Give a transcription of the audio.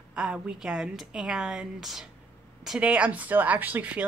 weekend, and today I'm still actually feeling